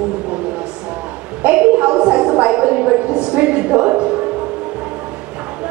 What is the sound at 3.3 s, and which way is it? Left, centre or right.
Speech, right.